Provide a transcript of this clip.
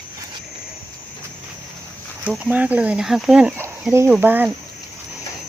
รกมากเลยนะคะเพื่อนไม่ได้อยู่บ้าน